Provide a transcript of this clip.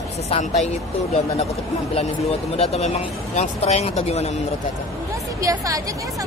Sesantai itu dalam tanda kutip penampilannya dulu waktu muda atau memang yang streng atau gimana menurut Caca? Enggak sih, biasa aja, kayak.